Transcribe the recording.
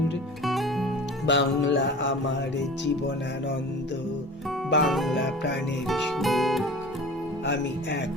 বাংলা আমার জীবনানন্দ, বাংলা প্রাণের সুখ। আমি এক।